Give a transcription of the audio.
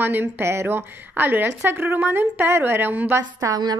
Impero. Allora, il Sacro Romano Impero era una vasta